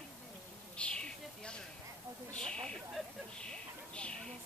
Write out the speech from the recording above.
She sniffed the other of them.